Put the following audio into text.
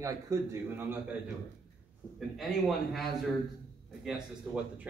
I could do, and I'm not going to do it. Can anyone hazard a guess as to what the